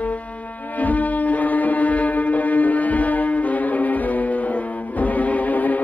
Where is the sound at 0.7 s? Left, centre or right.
Left.